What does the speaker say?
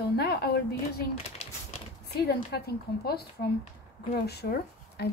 So now I will be using seed and cutting compost from GrowSure. I